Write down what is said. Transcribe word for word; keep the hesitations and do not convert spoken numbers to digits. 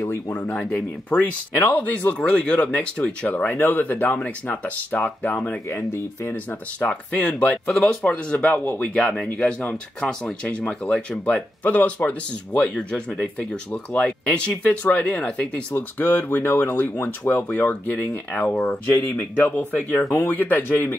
Elite one oh nine Damian Priest. And all of these look really good up next to each other. I know that the Dominik's not the stock Dominic and the Finn is not the stock Finn, but for the most part, this is about what we got, man. You guys know I'm constantly changing my collection, but for the most part, this is what your Judgment Day figures look like. And she fits right in. I think this looks good. We know in Elite one twelve, we are getting our J D McDouble figure. When we get that J D